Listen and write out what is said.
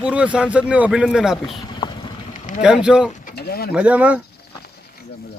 પૂર્વ સાંસદને હું અભિનંદન આપીશ. કેમ છો? મજામાં?